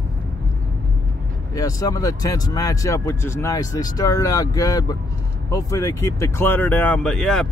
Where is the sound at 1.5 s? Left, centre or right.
Centre.